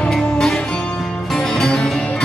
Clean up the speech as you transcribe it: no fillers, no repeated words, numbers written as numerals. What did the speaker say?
(no speech)